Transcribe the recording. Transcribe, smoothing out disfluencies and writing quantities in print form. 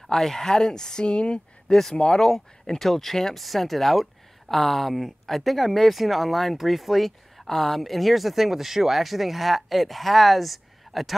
I hadn't seen this model until Champs sent it out. I think I may have seen it online briefly. And here's the thing with the shoe. I actually think it has a